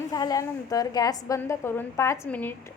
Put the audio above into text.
झाल्यानंतर गॅस बंद करून 5 मिनिट.